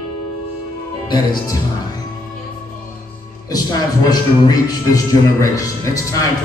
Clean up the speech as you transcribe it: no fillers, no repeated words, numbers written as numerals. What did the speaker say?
That it's time. It's time for us to reach this generation. It's time.